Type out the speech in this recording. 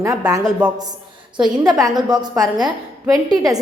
Bangle box. So இந்த bangle box பாருங்கள், 20 dozen.